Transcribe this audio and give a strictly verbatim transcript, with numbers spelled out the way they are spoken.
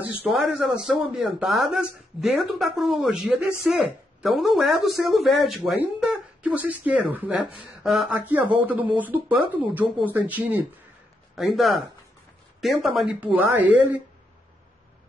As histórias, elas são ambientadas dentro da cronologia D C. Então não é do selo Vértigo, ainda que vocês queiram, né? Ah, aqui a volta do Monstro do Pântano, o John Constantine ainda tenta manipular ele.